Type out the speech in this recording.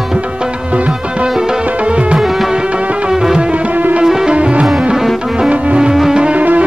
(no speech)